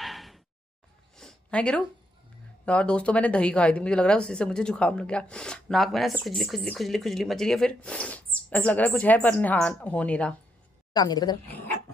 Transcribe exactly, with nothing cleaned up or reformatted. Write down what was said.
है गिरू। यार दोस्तों मैंने दही खाई थी, मुझे लग रहा है उसी से मुझे जुकाम लग गया। नाक में ना ऐसे खुजली खुजली खुजली खुजली मच रही है, फिर ऐसा लग रहा है कुछ है पर हाँ हो नहीं रहा। काम नहीं देखो।